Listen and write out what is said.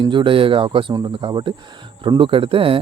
Injured అయ్యే అవకాశం ఉంటుంది. కాబట్టి రెండు కడితే.